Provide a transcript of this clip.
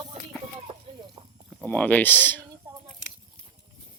O, mga guys.